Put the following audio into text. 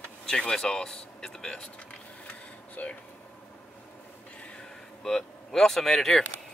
Chick-fil-A sauce is the best. So, but we also made it here.